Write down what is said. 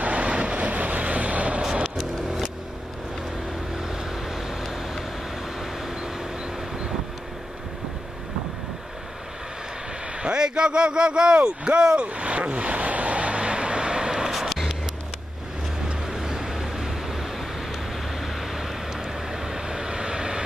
Hey, go, go, go, go, go!